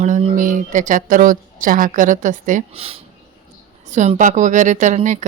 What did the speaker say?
म्हणून मी त्याच्यात रोज चहा करत असते. स्वयंपाक वगैरे तर नाही.